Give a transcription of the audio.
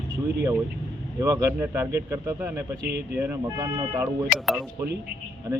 સૂઈ રહ્યા હોય એવા ઘરને ટાર્ગેટ કરતા હતા અને પછી જેના મકાનનો તાળું હોય તો તાળું ખોલી અને.